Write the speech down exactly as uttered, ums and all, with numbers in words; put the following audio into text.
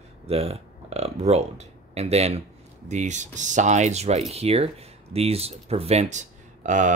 the uh, road. And then these sides right here, these prevent uh,